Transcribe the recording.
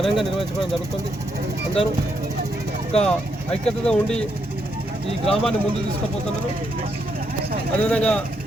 ఘనంగా నిర్వహించుకోవడం జరుగుతుంది. అందరూ ఒక ఐక్యతతో ఉండి ఈ గ్రామాన్ని ముందుకు తీసుకుపోతున్నారు. అదేవిధంగా.